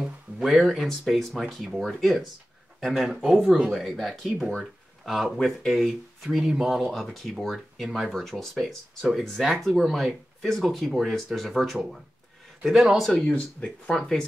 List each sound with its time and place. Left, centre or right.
0.0 s a sound: centre
0.8 s speech: centre
13.3 s speech: centre